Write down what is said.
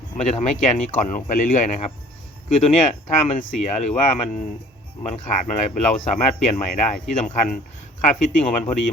มันจะทำให้แกนนี้ก่อนลงไปเรื่อยๆนะครับ คือตัวเนี้ยถ้ามันเสียหรือว่ามันขาดมันอะไรเราสามารถเปลี่ยนใหม่ได้ที่สำคัญค่า fitting ของมันพอดี